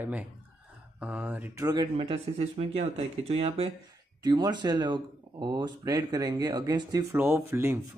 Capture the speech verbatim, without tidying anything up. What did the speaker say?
में। Retrograde metastasis में क्या होता है कि जो यहाँ पे ट्यूमर सेल है वो, वो स्प्रेड करेंगे against the flow of lymph.